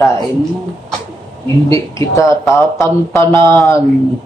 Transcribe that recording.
Kain mo. Hindi kita tatantanan.